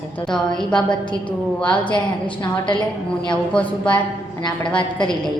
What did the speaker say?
તો એ બાબતથી તું આવજે અહીંયા કૃષ્ણા હોટલે, હું ત્યાં ઊભો છું બહાર અને આપણે વાત કરી લઈએ.